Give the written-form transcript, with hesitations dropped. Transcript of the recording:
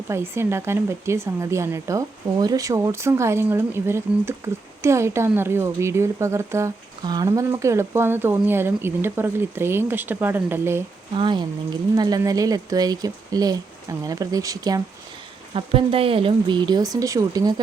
പൈസ ഉണ്ടാക്കാനും പറ്റിയ സംഗതിയാണ് കേട്ടോ. ഓരോ ഷോർട്സും കാര്യങ്ങളും ഇവരെന്ത് കൃത്യമായിട്ടാണെന്നറിയോ വീഡിയോയിൽ പകർത്തുക. കാണുമ്പോൾ നമുക്ക് എളുപ്പമാണെന്ന് തോന്നിയാലും ഇതിന്റെ പുറകിൽ ഇത്രയും കഷ്ടപ്പാടുണ്ടല്ലേ. എന്നെങ്കിലും നല്ല നിലയിൽ എത്തുമായിരിക്കും അല്ലേ, അങ്ങനെ പ്രതീക്ഷിക്കാം. അപ്പോൾ എന്തായാലും വീഡിയോസിന്റെ ഷൂട്ടിങ്ങൊക്കെ.